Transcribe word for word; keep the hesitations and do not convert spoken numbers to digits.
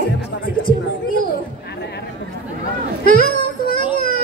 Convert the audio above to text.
Si kecil mungil. Halo semuanya.